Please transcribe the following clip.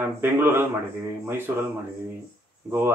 ಬೆಂಗಳೂರಲ್ಲಿ ಮಾಡಿದ್ದೀವಿ, ಮೈಸೂರಲ್ಲಿ ಮಾಡಿದ್ದೀವಿ, ಗೋವಾ.